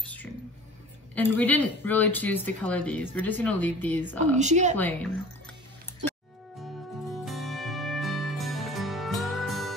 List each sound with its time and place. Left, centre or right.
0.0 s whispering: centre
1.1 s speech: centre
4.4 s speech: centre
7.2 s music: centre